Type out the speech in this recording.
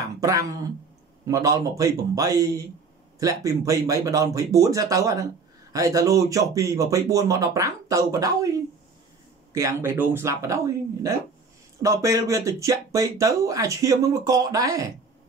35មកដល់28 ធ្លាក់ពី28មកដល់24 ស្ទៅហ្នឹងហើយ។ ថាលោចុះពី24មក15 ទៅបដ ாய் គៀងបេះដូងស្លាប់បដ ாய் ណា។ ដល់ពេលវាត្រជាក់ពេកទៅ អាឈាមនឹងវាកកដែរ។